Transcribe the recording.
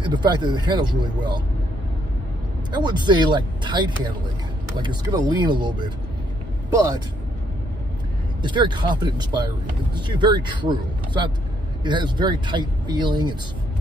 And the fact that it handles really well. I wouldn't say like tight handling, like it's gonna lean a little bit, but it's very confident inspiring. It's very true. It's not, it has very tight feeling. It's